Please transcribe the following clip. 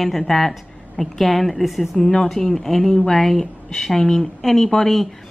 That, again, this is not in any way shaming anybody.